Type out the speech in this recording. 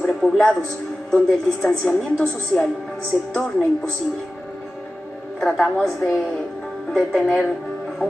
Sobrepoblados, donde el distanciamiento social se torna imposible. Tratamos de tener un